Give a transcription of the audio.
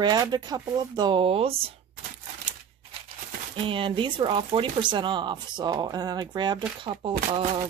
Grabbed a couple of those. And these were all 40% off. So, and I grabbed a couple of